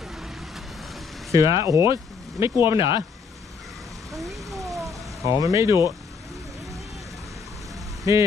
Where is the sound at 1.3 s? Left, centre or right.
Right.